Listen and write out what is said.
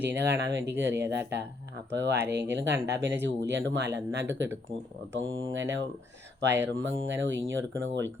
ജൂലിനെ കാണാൻ വേണ്ടി കയറിയതാട്ടാ. അപ്പോൾ ആരെങ്കിലും കണ്ടാൽ പിന്നെ ജൂലി കണ്ട് മലന്നാണ്ട് കെടുക്കും. അപ്പം ഇങ്ങനെ വയറുമ്മ ഇങ്ങനെ ഒഴിഞ്ഞു കൊടുക്കണ ഓൾക്ക്.